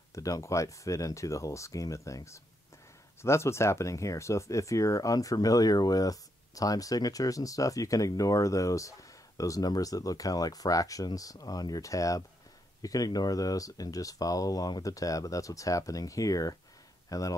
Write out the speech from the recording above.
that don't quite fit into the whole scheme of things. So that's what's happening here. So if you're unfamiliar with time signatures and stuff, you can ignore those numbers that look kind of like fractions on your tab. You can ignore those and just follow along with the tab, but that's what's happening here. And then